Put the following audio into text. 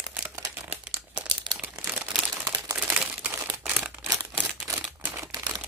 (no speech)